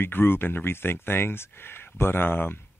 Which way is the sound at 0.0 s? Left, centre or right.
Left.